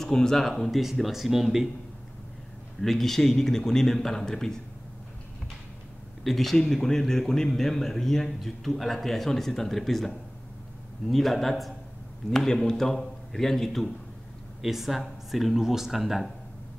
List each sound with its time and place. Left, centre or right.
0.0 s speech: centre
2.8 s a man's voice: centre
6.2 s a man's voice: centre